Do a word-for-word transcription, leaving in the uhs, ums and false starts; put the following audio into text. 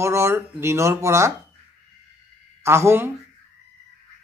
দিনৰ পৰা আহোম।